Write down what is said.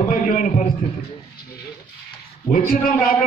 దౌర్భాగ్యమైన పరిస్థితి. వచ్చినాం కాక.